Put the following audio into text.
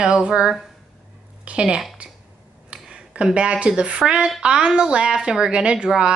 Over, connect. Come back to the front on the left and we're going to draw